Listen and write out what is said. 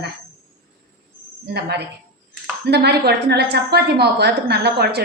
இந்த மாதிரி குழச்சி நல்லா சப்பாத்தி மாவு பதத்துக்கு நல்லா குழச்சி.